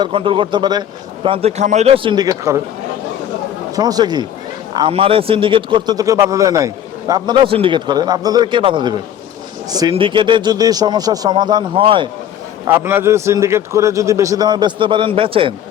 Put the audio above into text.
Control করতে পারে, প্রান্তিক খামারিরাও সিন্ডিকেট করে। সমস্যা কি? আমারে সিন্ডিকেট করতে তো কেউ বাধা দেয় নাই, আপনারাও সিন্ডিকেট করেন, আপনাদের কে বাধা দেবে? সিন্ডিকেটে যদি সমস্যার সমাধান হয়, আপনারা যদি সিন্ডিকেট করে যদি বেশি দামে বেচতে পারেন বেচেন।